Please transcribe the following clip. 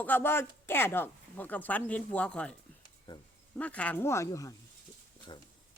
ก็บ่แก้ดอกเพราะก็ฝันเห็นผัวข่อย ครับ มาขางงัวอยู่หั่น ครับ